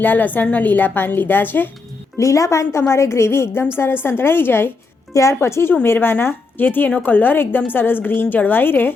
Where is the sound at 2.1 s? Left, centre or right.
Left.